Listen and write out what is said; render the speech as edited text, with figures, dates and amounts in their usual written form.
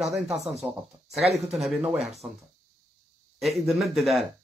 Yidhahdo intaasaan soo qabta, 59 habeenna way hadhsanta ee idina dadaala.